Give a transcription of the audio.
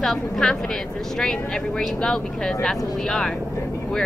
With confidence and strength everywhere you go, because that's what we are. We're